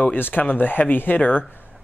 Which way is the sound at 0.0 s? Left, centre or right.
Left.